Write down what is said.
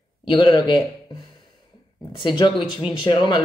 Io credo che se Djokovic vince Roma,